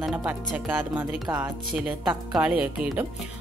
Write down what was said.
തന്നെ പച്ചക്ക, അതുമാതിരി കാച്ചിൽ, തക്കാളിയൊക്കെ ഇടും.